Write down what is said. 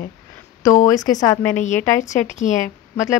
तो इसके साथ मैंने ये टाइट सेट किए हैं, मतलब।